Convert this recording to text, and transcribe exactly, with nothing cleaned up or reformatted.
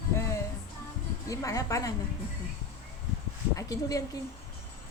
เออ ยิ้มหวานให้ป้าหน่อยนะ อ่ะกินทุเรียนกิน